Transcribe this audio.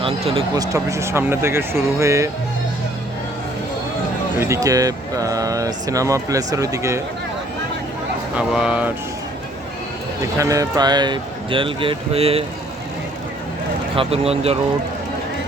আঞ্চলিক পোস্ট অফিসের সামনে থেকে শুরু হয়ে ওইদিকে সিনেমা প্লেসের ওইদিকে, আবার এখানে প্রায় জেল গেট হয়ে খাতুনগঞ্জ রোড।